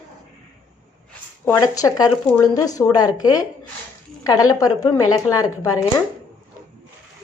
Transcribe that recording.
உடச்ச கருப்பு உளுந்து சூடாக இருக்குது. கடலைப்பருப்பு மிளகெல்லாம் இருக்குது பாருங்கள்.